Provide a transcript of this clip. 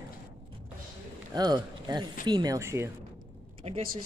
Oh, a female shoe. I guess.